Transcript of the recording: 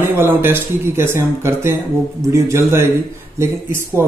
वाला हूँ टेस्ट की कि कैसे हम करते हैं, वो वीडियो जल्द आएगी, लेकिन इसको।